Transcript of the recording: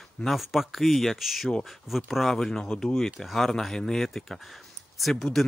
Навпаки, якщо ви правильно годуєте, гарна генетика, це буде.